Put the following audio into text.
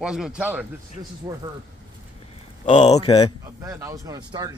Well, I was going to tell her this is where her. Oh, okay. A bed. And I was going to start.